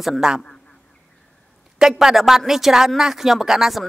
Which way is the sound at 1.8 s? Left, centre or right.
Centre.